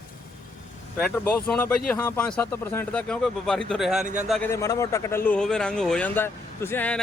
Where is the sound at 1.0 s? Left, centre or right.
Centre.